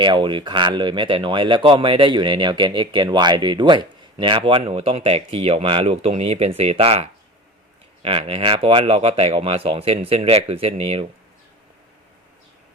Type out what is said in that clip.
L หรือคานเลยแม้แต่น้อย แล้วก็ไม่ได้อยู่ในแนวแกน x แกน y เลยด้วยนะเพราะว่าหนูต้องแตก t ออกมาลูกตรงนี้เป็นเซตา นะฮะเพราะว่าเราก็แตกออกมา 2 เส้นเส้นแรกคือเส้นนี้ลูก